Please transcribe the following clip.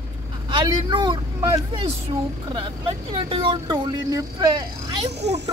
Alinur, mazee shukran, lakini hata hiyo ndo ulinipe haikuto.